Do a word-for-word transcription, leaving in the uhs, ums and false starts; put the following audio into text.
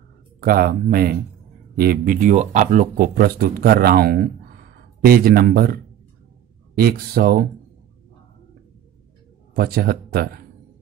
का मैं ये वीडियो आप लोग को प्रस्तुत कर रहा हूँ। पेज नंबर एक सौ पचहत्तर।